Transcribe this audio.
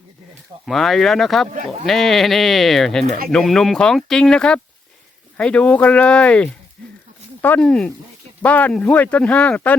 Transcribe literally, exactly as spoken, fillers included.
มาอีกแล้วนะครับ นี่นี่เห็นหนุ่มๆของจริงนะครับ ให้ดูกันเลย ต้น บ้านห้วยต้นห้างต้น